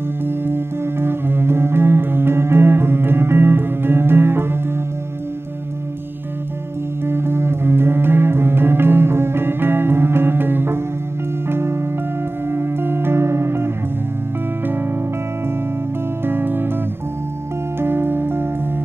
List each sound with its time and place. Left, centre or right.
0.5 s music: right
7.1 s music: right
16.3 s music: right
17.7 s music: right